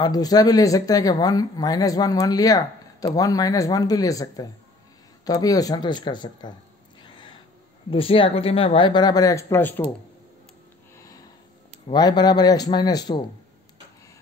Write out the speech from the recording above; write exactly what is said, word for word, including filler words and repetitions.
और दूसरा भी ले सकते हैं कि one minus one one लिया तो one minus one भी ले सकते हैं, तो अभी वो संतुष्ट कर सकता है। दूसरी आकृति में y बराबर x plus two, y बराबर x minus two.